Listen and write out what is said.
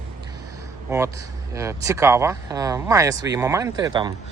От, цікава, має свої моменти. Там.